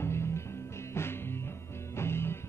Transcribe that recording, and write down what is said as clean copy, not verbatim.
(no speech)